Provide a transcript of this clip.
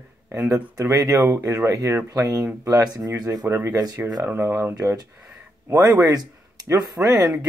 And the radio is right here playing blasting music, whatever you guys hear. I don't know, I don't judge. Well, anyways, your friend